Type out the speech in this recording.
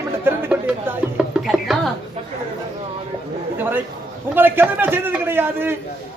என்று தெரிந்து கொண்டேன் தாயே. கண்ணா, இதுவரை உங்களுக்கு எதுவுமே செய்தது கிடையாது.